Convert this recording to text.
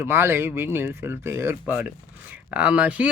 மாலை விண்ணில் செலுத்த ஏற்பாடு. ஆமாம்.